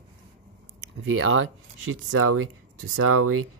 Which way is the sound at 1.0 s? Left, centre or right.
Right.